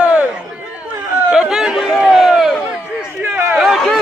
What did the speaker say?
Pepinguie!